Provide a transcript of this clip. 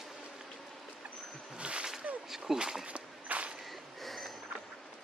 Scusa.